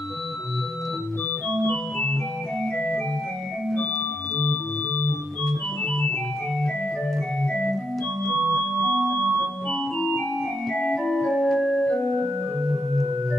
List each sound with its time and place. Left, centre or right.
1.7 s organ: centre
5.4 s organ: centre
9.7 s organ: centre
11.2 s organ: centre